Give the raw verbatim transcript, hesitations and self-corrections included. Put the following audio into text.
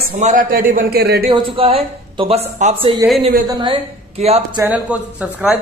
हमारा टेडी बनके रेडी हो चुका है। तो बस आपसे यही निवेदन है कि आप चैनल को सब्सक्राइब।